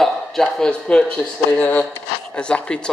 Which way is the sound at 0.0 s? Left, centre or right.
Centre.